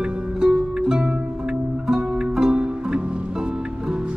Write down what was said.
(no speech)